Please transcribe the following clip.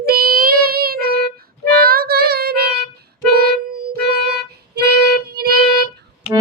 দিন মাগারে বন্ধু রে রে।